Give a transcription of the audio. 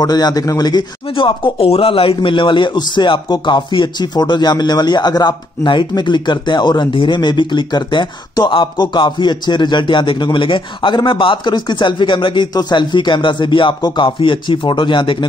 Photo यहाँ देखने को मिलेगी। इसमें जो आपको ओरा लाइट मिलने वाली है उससे आपको काफी अच्छी फोटोज यहाँ मिलने वाली है। अगर आप नाइट में क्लिक करते हैं और अंधेरे में भी क्लिक करते हैं तो आपको काफी अच्छे रिजल्ट यहाँ देखने को मिलेंगे। अगर मैं बात करूं इसकी सेल्फी कैमरा की, तो सेल्फी कैमरा से भी आपको काफी अच्छी फोटोज यहाँ देखने